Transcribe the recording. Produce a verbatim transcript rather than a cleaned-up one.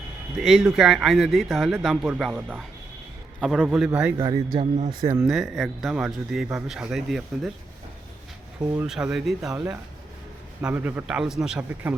যদি এই লুকে আয়না দিই তাহলে দাম পড়বে আলাদা। আবারও বলি ভাই, গাড়ির যেমন আছে এমনি একদম। আর যদি এইভাবে সাজাই দিই আপনাদের, ফুল সাজাই দিই, তাহলে দামের ব্যাপারটা আলোচনা সাপেক্ষে আমরা।